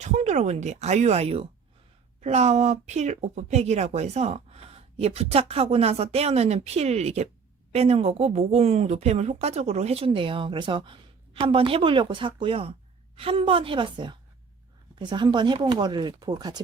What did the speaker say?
처음 들어본데 아유아유 Flower Peel Off Pack이라고 해서 이게 부착하고 나서 떼어내는 peel 이게 빼는 거고 모공 노폐물 효과적으로 해준대요. 그래서 한번 해보려고 샀고요. 한번 해봤어요. 그래서 한번 해본 거를 같이.